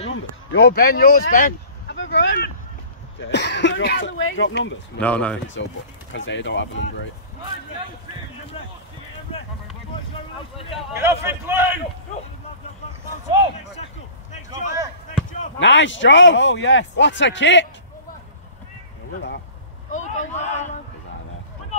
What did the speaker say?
Numbers. Yo, Ben, yours, Ben. Have a run. Okay. Drop numbers. No. I think so, but because they don't have a number 8. Get off it, Blue! Nice, Joe! Oh, yes. What a kick! Oh, go.